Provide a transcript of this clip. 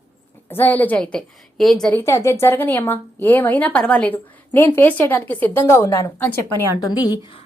శైలజ అయితే ఏం జరిగితే అదే జరగని అమ్మా, ఏమైనా పర్వాలేదు, నేను ఫేస్ చేయడానికి సిద్ధంగా ఉన్నాను అని చెప్పని అంటుంది.